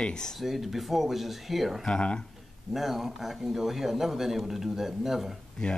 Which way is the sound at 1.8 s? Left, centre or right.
Centre.